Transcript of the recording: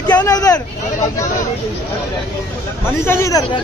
क्या ना इधर मनीषा जी इधर।